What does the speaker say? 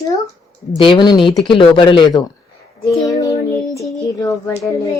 దేవుని నీతికి లోబడలేదు. దేవుని నీతికి లోబడలేదు.